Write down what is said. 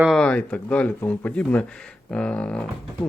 І так далі, тому подібне. Ну,